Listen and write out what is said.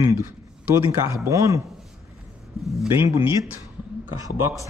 Lindo. Todo em carbono, bem bonito. Carbox